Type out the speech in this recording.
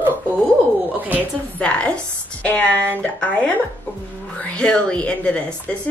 Oh, okay, it's a vest, and I am really into this. This